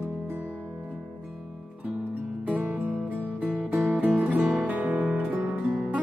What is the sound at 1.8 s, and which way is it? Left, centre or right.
Music, right.